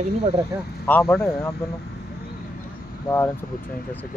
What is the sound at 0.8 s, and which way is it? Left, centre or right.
Speech, centre.